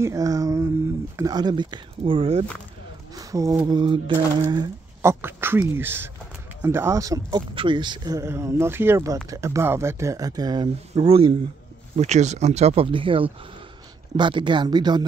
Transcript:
An Arabic word for the oak trees. And there are some oak trees, not here, but above at the ruin, which is on top of the hill. But again, we don't